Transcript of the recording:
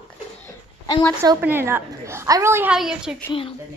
And let's open it up. I really have a YouTube channel.